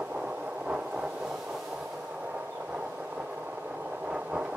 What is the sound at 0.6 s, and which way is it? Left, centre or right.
Vehicle, centre.